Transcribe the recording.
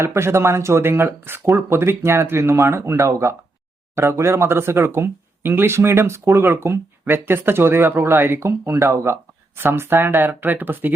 40% ചോദ്യങ്ങൾ സ്കൂൾ പൊതുവിജ്ഞാനത്തിൽ നിന്നുമാണ് ഉണ്ടാവുക. റെഗുലർ മദ്രസകൾക്കും ഇംഗ്ലീഷ് മീഡിയം സ്കൂളുകൾക്കും വ്യത്യസ്ത ചോദ്യപേപ്പറുകളായിരിക്കും ഉണ്ടാവുക. സംസ്ഥാന ഡയറക്ടറേറ്റ്.